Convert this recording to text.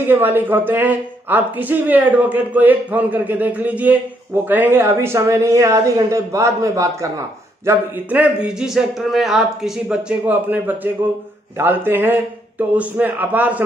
के मालिक होते हैं। आप किसी भी एडवोकेट को एक फोन करके देख लीजिए, वो कहेंगे अभी समय नहीं है, आधे घंटे बाद में बात करना। जब इतने बिजी सेक्टर में आप किसी बच्चे को, अपने बच्चे को डालते हैं तो उसमें अपार।